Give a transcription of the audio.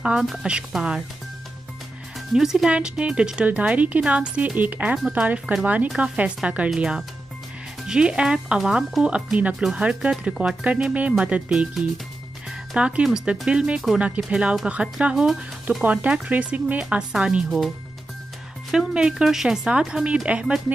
आंख अश्कबार। न्यूजीलैंड ने digital diary के नाम से एक ऐप मुतारिफ़ करवाने का फ़ैसला कर लिया। ये ऐप आवाम को अपनी नकलो हरकत रिकॉर्ड करने में मदद देगी ताकि मुस्तकबिल में कोरोना के फैलाव का ख़तरा हो तो कॉन्टैक्ट ट्रेसिंग में आसानी हो। फिल्म मेकर शहजाद हमीद अहमद ने।